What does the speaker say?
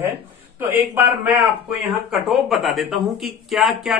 है। तो एक बार मैं आपको यहाँ कट ऑफ बता देता हूं कि क्या क्या।